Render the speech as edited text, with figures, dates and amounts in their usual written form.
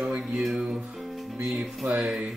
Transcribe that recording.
Showing you me play.